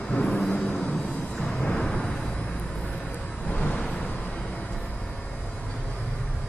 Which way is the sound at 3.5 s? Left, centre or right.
Centre.